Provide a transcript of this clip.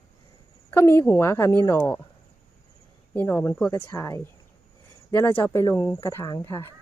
เขามีหัวค่ะ มีหน่อ มีหน่อเหมือนพวกกระชาย เดี๋ยวเราจะเอาไปลงกระถางค่ะ